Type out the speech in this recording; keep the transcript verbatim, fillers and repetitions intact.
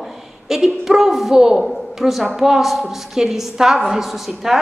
Ele provou para os apóstolos que ele estava ressuscitado.